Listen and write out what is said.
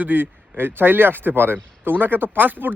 যদি চাইলে আসতে পারেন, তো উনাকে তো পাসপোর্ট।